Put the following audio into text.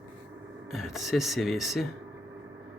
Evet, ses seviyesi.